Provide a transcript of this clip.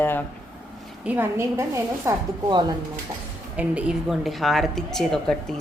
ఇవన్నీ కూడా నేను సర్దుకోవాలన్నమాట. అండ్ ఇదిగోండి హారతి ఇచ్చేది ఒకటి.